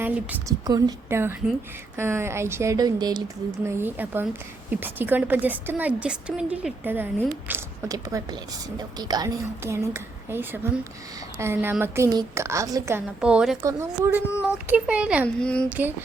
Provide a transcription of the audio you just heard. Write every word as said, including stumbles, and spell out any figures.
ഞാൻ lipstick കൊണ്ടിട്ടാണ്, I shadow എന്റെ കയ്യിൽ തീർന്നുപോയി. അപ്പം ലിപ്സ്റ്റിക് കൊണ്ട് ഇപ്പോൾ ജസ്റ്റ് ഒന്ന് അഡ്ജസ്റ്റ്മെൻറ്റിൽ ഇട്ടതാണ്. ഓക്കെ, ഇപ്പോൾ കുഴപ്പമില്ല, രസമുണ്ട്. ഓക്കെ, കാണുക, ഓക്കെയാണ് ഗൈസ്. അപ്പം നമുക്കിനി കാറിൽ കാണാം. അപ്പോൾ ഓരൊക്കെ ഒന്നും കൂടി ഒന്ന് നോക്കി വരാം എനിക്ക്.